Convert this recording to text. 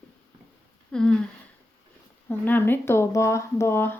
ห้องน้ำในโตบ่ บ่